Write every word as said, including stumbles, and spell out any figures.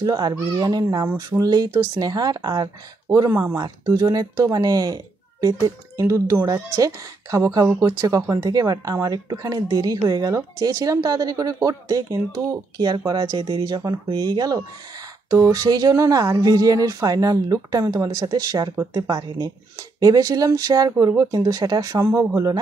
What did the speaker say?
আর বিরিয়ানির নাম শুনলেই তো স্নেহার আর ওর মামার দুজনের তো মানে পেটে ইঁদুর দৌড়াচ্ছে, খাবো খাবো করছে কখন থেকে। বাট আমার একটুখানি দেরি হয়ে গেল। চেয়েছিলাম তাড়াতাড়ি করে করতে, কিন্তু কী আর করা যায়, দেরি যখন হয়েই গেল। তো সেই জন্য না আর বিরিয়ানির ফাইনাল লুকটা আমি তোমাদের সাথে শেয়ার করতে পারিনি। ভেবেছিলাম শেয়ার করব, কিন্তু সেটা সম্ভব হলো না।